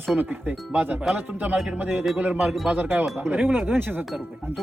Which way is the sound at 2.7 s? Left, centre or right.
Right.